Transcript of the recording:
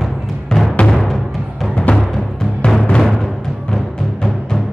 (no speech)